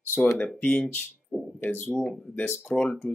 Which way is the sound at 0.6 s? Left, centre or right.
Left.